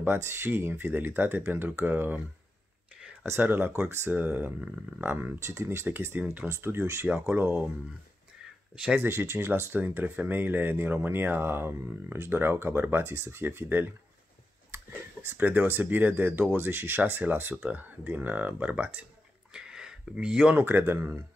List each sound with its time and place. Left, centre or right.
0.0 s speech: right
3.3 s speech: right
7.2 s speech: right
8.7 s speech: centre
9.0 s speech: right
19.5 s a sound: centre
20.5 s speech: right